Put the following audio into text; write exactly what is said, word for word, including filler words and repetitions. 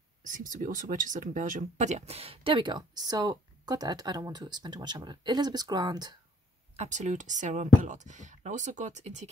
Seems to be also registered in Belgium. But yeah, there we go. So got that. I don't want to spend too much time on it. Elizabeth Grant, Absolute Serum, a lot. I also got in T K.